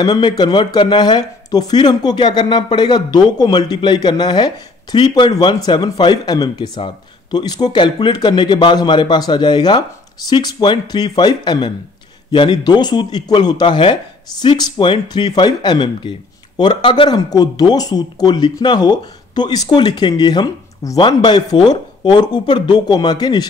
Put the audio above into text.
mm में convert करना है तो फिर हमको क्या करना पड़ेगा, 2 को मल्टीप्लाई करना है 3.175 mm के साथ। तो इसको कैलकुलेट करने के बाद हमारे पास आ जाएगा 6.35 mm, यानी 2 सूत इक्वल होता है 6.35 mm के। और अगर हमको 2 सूत को लिखना हो तो इसको लिखेंगे हम 1/4 और ऊपर 2 कोमा के निशान।